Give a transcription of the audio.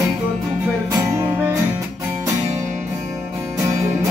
Rico tu perfume.